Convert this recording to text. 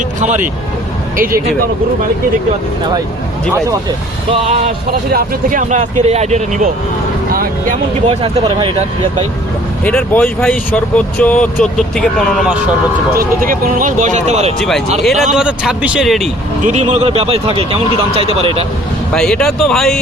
খামারি। এই যে এখানে আমরা গরুর মালিককে দেখতে পাচ্ছি না ভাই। জি ভাই, আশেপাশে। তো সরাসরি আপনার থেকে আমরা আজকের এই আইডিয়াটা নিব। কেমন কি বয়স আসতে পারে ভাই এটা, রিয়াদ ভাই? এটার বয়স ভাই সর্বোচ্চ 14 থেকে 15 মাস সর্বোচ্চ বয়স। 14 থেকে 15 মাস বয়স আসতে পারে। জি ভাই, জি। এটা 2026-এ রেডি। যদি মনে করে ব্যাপারী থাকে, কেমন কি দাম চাইতে পারে এটা? ভাই এটা তো ভাই।